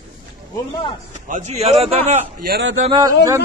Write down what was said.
Olmaz. Hacı yaradana ben.